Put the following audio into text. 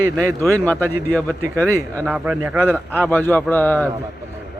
નહીં ધોઈને માતાજી દીવાબત્તી કરી અને આપણે નીકળ્યા હતા. આ બાજુ આપણા.